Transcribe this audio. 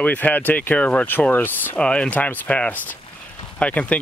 We've had take care of our chores in times past. I can think